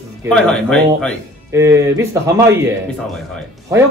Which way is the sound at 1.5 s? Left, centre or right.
Centre.